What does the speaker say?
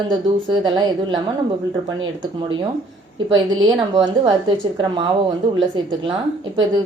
இந்த தூசு இதெல்லாம் எதுவும் இல்லாமல் நம்ம ஃபில்டர் பண்ணி எடுத்துக்க முடியும். இப்போ இதுலேயே நம்ம வந்து வறுத்து வச்சுருக்கிற மாவை வந்து உள்ளே சேர்த்துக்கலாம். இப்போ இது